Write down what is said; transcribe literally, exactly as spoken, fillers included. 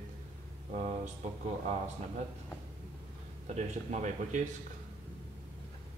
uh, Spoko a Snaphead. Tady ještě tmavý potisk.